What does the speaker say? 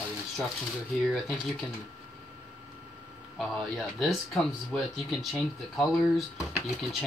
The instructions are here. I think you can, yeah, this comes with, you can change the colors, you can change.